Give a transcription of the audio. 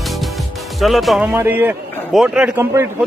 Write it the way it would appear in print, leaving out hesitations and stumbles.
चलो तो हमारी ये boat ride complete हो।